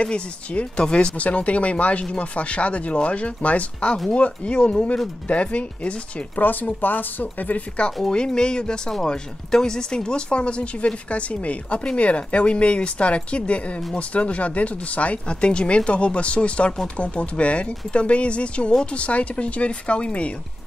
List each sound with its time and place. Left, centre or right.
0.0 s speech: left
1.1 s speech: left
6.3 s speech: left
8.1 s speech: left